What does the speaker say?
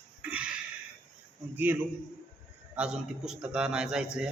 मग गेलो, अजून ती पुस्तकं आणायला जायचं आहे.